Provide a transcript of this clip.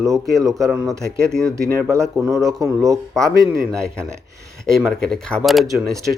লোকে লোকারণ্য থাকে, কিন্তু দিনের বেলা কোনো রকম লোক পাবেনই না এখানে এই মার্কেটে খাবারের জন্য। স্ট্রিট।